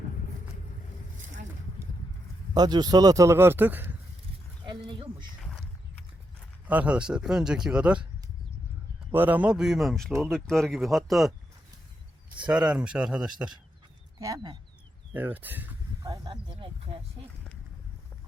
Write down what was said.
Acı salatalık artık Elini yumuş. Arkadaşlar önceki kadar var ama büyümemiş. Oldukları gibi. Hatta sararmış arkadaşlar. Değil mi? Evet. Kaylan demek ki şey.